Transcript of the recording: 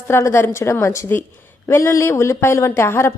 వస్త్రాలు ధరించడం మంచిది. వెల్లుల్లి, ఉల్లిపాయలు వంటి ఆహార